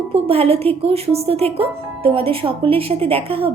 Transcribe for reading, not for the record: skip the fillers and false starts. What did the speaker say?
খুব ভালো থেকো, সুস্থ থেকো। তোমাদের সকলের সাথে দেখা হবে।